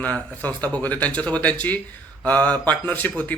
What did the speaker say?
संस्थापक होते, त्यांच्यासोबत त्यांची पार्टनरशिप होती.